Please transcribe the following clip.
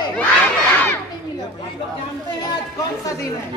आप लोग जानते हैं आज कौन सा दिन है?